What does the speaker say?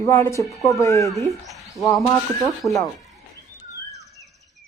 ఇవాళ చెప్పుకోబోయేది వామాకుతో పులావ్.